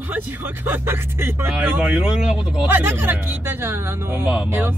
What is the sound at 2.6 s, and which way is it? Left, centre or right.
Speech, right.